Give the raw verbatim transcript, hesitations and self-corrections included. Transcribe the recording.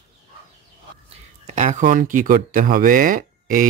এখন কি করতে হবে? এই।